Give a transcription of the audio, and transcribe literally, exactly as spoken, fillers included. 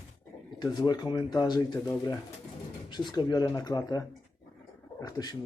I te złe komentarze, i te dobre. Wszystko biorę na klatę. Jak to się mówi.